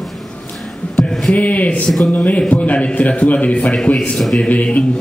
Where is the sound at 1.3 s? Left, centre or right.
Left.